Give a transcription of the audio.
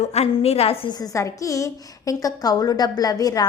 అన్నీ రాసేసేసరికి ఇంకా కౌలు డబ్బులు అవి.